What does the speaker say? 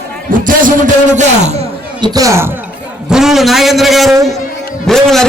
ఉద్దేశం ఉంటే కనుక ఇక్కడ గురువులు నాగేంద్ర గారు, వేముల.